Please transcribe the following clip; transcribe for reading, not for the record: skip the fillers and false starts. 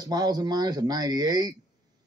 Miles and minus of 98.